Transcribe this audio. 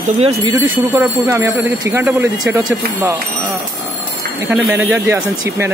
তো ভিউয়ার্স, ভিডিওটি শুরু করার পূর্বে আমি আপনাদেরকে ঠিকানাটা বলে দিচ্ছি। এটা হচ্ছে এখানে ম্যানেজার যে আছেন, চিফ।